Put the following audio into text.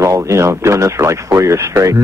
All, you know, doing this for like 4 years straight.